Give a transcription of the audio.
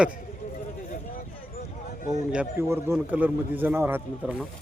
बघून घ्या, प्युअर दोन कलरमध्ये जनावर आहेत मित्रांनो.